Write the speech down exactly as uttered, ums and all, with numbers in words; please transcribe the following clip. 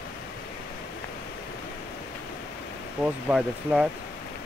Caused by the flood.